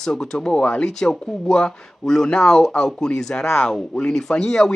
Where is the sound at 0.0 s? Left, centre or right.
Centre.